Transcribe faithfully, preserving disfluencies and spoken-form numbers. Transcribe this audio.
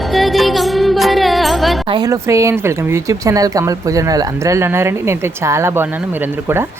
Digambara. Hi hello friends, welcome YouTube channel Kamal Puja. అందరూ ఎలా ఉన్నారండి? నేనైతే చాలా బాగున్నాను. మీరందరూ కూడా.